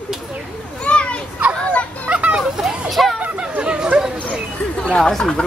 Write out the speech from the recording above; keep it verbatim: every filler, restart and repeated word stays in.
No, es un